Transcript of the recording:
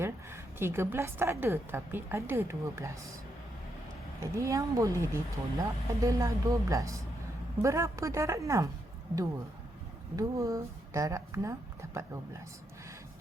13 tak ada, tapi ada 12. Jadi yang boleh ditolak adalah 12. Berapa darab 6? 2. 2 darab 6 dapat 12.